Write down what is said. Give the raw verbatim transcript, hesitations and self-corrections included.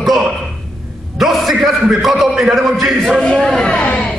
God, those sickness will be cut off in the name of Jesus.